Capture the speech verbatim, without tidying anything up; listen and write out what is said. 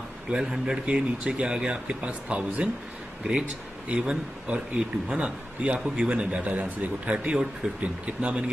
Twelve hundred के नीचे क्या आ गया आपके पास? थाउजेंड। ग्रेट, ए वन और ए टू, है ना। तो ये आपको गिवन है डाटा, ध्यान से देखो, थर्टी और फिफ्टीन कितना बन गया?